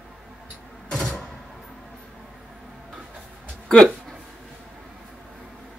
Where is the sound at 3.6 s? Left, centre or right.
Centre.